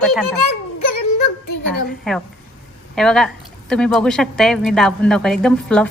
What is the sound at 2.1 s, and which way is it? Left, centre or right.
Speech, centre.